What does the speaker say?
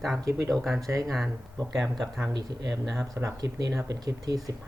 ตามคลิปวิดีโอการใช้งานโปรแกรมกับทาง DTM นะครับสำหรับคลิปนี้นะครับเป็นคลิปที่